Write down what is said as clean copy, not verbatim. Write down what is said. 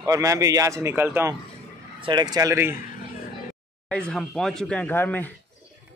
और मैं भी यहाँ से निकलता हूँ, सड़क चल रही है। गाइस हम पहुँच चुके हैं घर में।